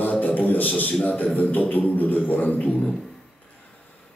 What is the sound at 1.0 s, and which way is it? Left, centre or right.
A man's voice, left.